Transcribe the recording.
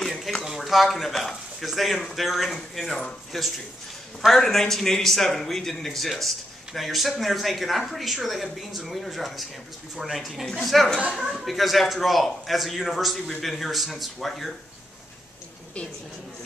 And Caitlin were talking about, because they're in our history. Prior to 1987, we didn't exist. Now you're sitting there thinking, I'm pretty sure they had beans and wieners on this campus before 1987, because after all, as a university, we've been here since what year? 18.